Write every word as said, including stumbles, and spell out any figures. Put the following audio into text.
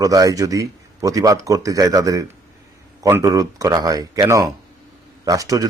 সম্প্রদায় যদি প্রতিবাদ করতে যায়, তাদের কণ্ঠরোধ করা হয় কেন? রাষ্ট্র।